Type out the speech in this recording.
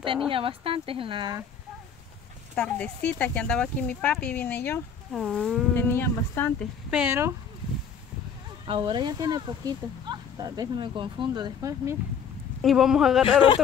Tenía bastantes en la tardecita que andaba aquí mi papi y vine yo. Tenían bastantes, pero ahora ya tiene poquito. Tal vez no me confundo después, mira. Y vamos a agarrar otro.